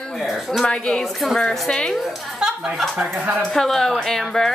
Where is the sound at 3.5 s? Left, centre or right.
Centre.